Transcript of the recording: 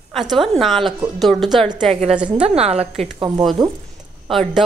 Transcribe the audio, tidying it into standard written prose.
ಅಥವಾ 4, ದೊಡ್ಡದು ಅಳತೆ ಆಗಿರೋದ್ರಿಂದ 4 ಇಟ್ಕೊಬೋದು.